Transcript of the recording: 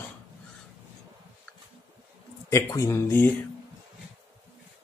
E quindi.